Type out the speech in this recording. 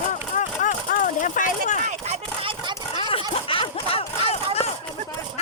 เอาเดี๋ยวไฟลวก ตายเป็นตายตายเป็นตายตายตายตายตาย